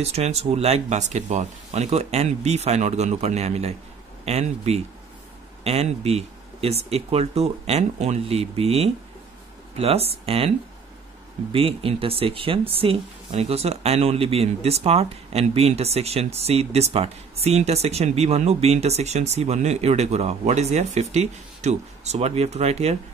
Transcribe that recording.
Students who like basketball भनेको NB find out गर्नुपर्ने हामीलाई। NB is equal to N only B plus N B intersection C भनेको छ। N only B in this part and B intersection C this part. C intersection B भन्नु, B intersection C भन्नु एउटै कुरा हो। What is here? 52. So what we have to write here?